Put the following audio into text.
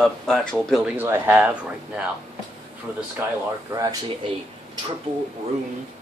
Actual buildings I have right now for the Skylrk are actually a triple room